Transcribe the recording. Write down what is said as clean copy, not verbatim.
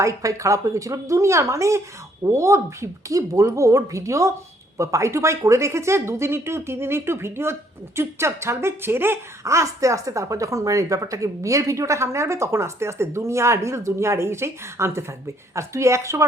Bike ফাইক খারাপ হয়ে গেছিলো দুনিয়ার, মানে ও কি বলবো, ওর ভিডিও পাই টু পাই করে রেখেছে, দুদিন একটু তিন দিন একটু ভিডিও চুপচাপ ছাড়বে, ছেড়ে আস্তে আস্তে তারপর যখন মানে ব্যাপারটাকে বিয়ের ভিডিওটা সামনে আসবে তখন আস্তে আস্তে দুনিয়া রিলস দুনিয়ার এই সেই আনতে থাকবে। আর তুই 100 বার।